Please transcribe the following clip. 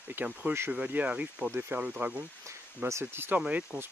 Et qu'un preux chevalier arrive pour défaire le dragon. Ben, cette histoire mérite qu'on se